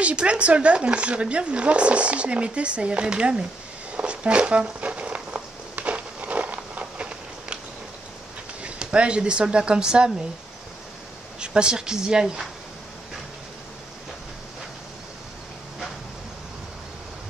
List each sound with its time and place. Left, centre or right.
0.0 s speech: right
3.9 s a sound: right
8.6 s speech: right
11.3 s speech: centre